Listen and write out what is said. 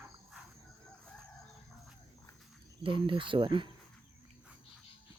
เดินดูสวน